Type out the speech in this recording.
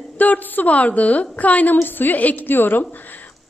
4 su bardağı kaynamış suyu ekliyorum.